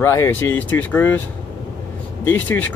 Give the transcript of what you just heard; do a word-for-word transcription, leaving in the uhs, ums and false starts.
Right here, see these two screws? These two screws.